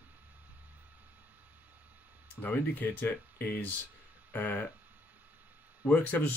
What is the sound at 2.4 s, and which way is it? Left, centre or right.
Speech, left.